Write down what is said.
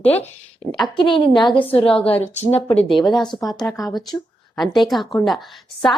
అంటే అక్కినేని నాగేశ్వరరావు గారు చిన్నప్పటి దేవదాసు పాత్ర కావచ్చు, అంతేకాకుండా.